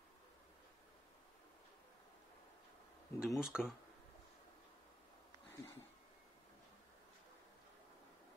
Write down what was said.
Дымуска.